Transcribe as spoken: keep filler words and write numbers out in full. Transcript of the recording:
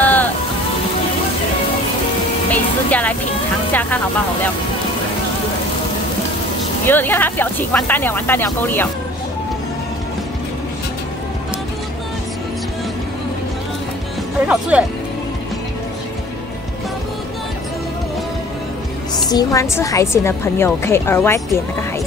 美食家来品尝一下，看好不好料。哟，你看他表情，完蛋了，完蛋了，够力了。很好吃耶！喜欢吃海鲜的朋友可以额外点那个海。